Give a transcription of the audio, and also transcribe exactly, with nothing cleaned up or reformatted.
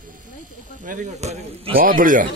बहुत बढ़िया।